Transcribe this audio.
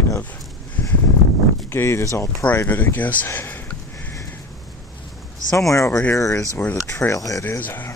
Of the gate is all private, I guess. Somewhere over here is where the trailhead is. I don't